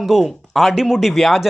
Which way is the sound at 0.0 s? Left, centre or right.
Centre.